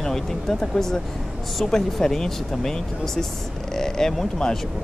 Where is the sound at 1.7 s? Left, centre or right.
Centre.